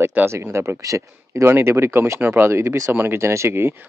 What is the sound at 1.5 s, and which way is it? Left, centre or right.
Speech, right.